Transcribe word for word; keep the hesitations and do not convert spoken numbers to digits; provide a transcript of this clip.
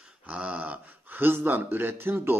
Ha, hızla üretim.